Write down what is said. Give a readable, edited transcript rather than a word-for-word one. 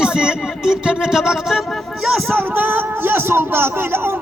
İnternete baktım, ya sağda ya solda böyle.